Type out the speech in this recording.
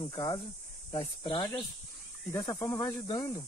No caso, das pragas, e dessa forma vai ajudando.